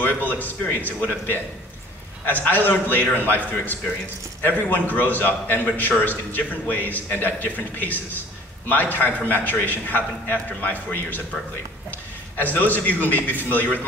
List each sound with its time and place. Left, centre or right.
0.0 s speech: left
4.4 s a man's voice: left
12.4 s speech: left